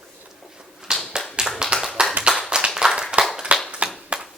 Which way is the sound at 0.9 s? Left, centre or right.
Centre.